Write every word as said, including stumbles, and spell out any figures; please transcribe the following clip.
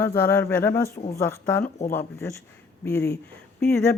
Zarar veremez, uzaktan olabilir biri. Bir de.